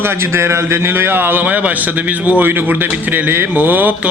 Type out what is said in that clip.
Acıdı herhalde. Niloya ağlamaya başladı. Biz bu oyunu burada bitirelim. Hop.